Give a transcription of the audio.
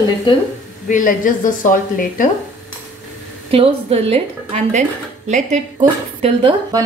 Little, we'll adjust the salt later. Close the lid and then let it cook till the